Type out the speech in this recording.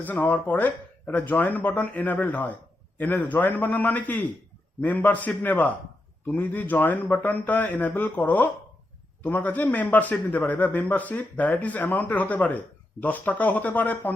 হওয়ার পরে একটা join button enabled হয়। জয়েন বাটন মানে কি? মেম্বারশিপ নেবা। তুমি যদি জয়েন বাটনটা এনেবল করো, তোমার কাছে মেম্বারশিপ নিতে পারে। এবার মেম্বারশিপ ভ্যারাইটিস অ্যামাউন্টের হতে পারে, 10 টাকাও হতে পারে।